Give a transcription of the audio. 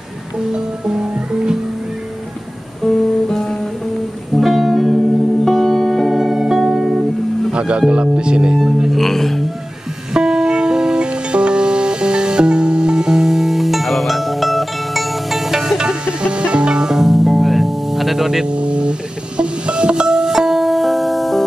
Agak gelap di sini. Halo Mas. Ada Dodit.